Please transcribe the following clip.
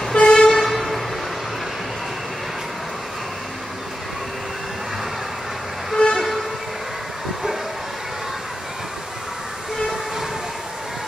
(no speech)